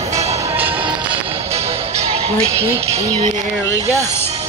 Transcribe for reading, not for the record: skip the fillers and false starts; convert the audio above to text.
Blackpink in the area.